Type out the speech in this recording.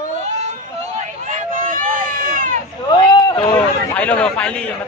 तो भाई लोग फाइनली।